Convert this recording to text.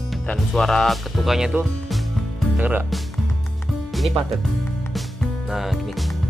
Dan suara ketukannya itu denger gak? Ini padat. Nah, gini.